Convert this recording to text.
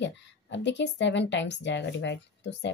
है। अब देखिए 7 टाइम्स जाएगा डिवाइड, तो 7।